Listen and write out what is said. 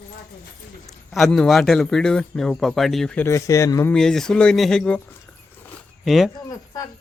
આજનું વાઢેલું પીડ્યું ને ઉપા પાડિયું ફેરવે છે અને મમ્મી હજી સુલોય નહીં હેગો હે.